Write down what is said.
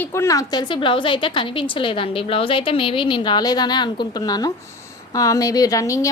కూడా నాకు తెలిసి బ్లౌజ్ అయితే కనిపించలేదండి. బ్లౌజ్ అయితే మేబీ నేను రాలేదనే అనుకుంటున్నాను. మేబీ రన్నింగే.